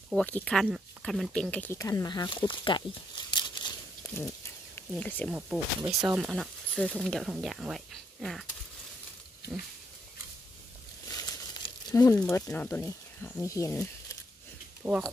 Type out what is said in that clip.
เพราะว่าขี้คร้าน คันมันเป็นก็ขี้คร้านมาหาขุดไกล นี่ก็สิเอามาปลูกไว้ซ่อมเอาเนาะ ซื้อถุงยางถุงยางไว้ มุ่นเบิดเนาะตัวนี้ มีเห็น เพราะว่า